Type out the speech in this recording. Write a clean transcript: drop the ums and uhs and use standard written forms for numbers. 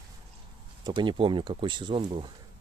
Только не помню, какой сезон был.